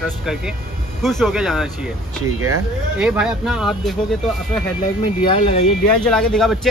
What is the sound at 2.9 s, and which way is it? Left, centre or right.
Speech, centre.